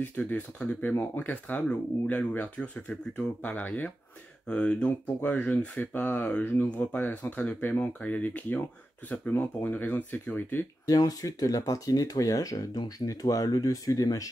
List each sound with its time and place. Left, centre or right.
0.2 s speech: centre
10.9 s speech: left